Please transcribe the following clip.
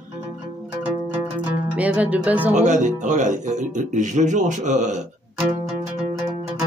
Mais elle va de bas en haut. Regardez, regardez, je le joue en.